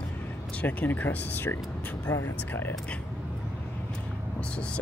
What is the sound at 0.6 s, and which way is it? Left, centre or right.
Speech, left.